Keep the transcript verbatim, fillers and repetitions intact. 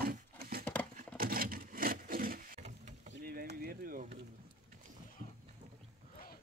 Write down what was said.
بني بيمي بيري.